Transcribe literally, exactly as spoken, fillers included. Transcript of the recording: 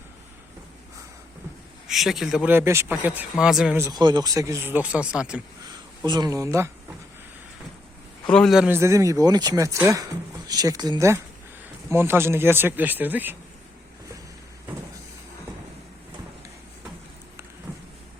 Şu şekilde buraya beş paket malzememizi koyduk. sekiz yüz doksan santim uzunluğunda. Profillerimiz dediğim gibi on iki metre şeklinde montajını gerçekleştirdik.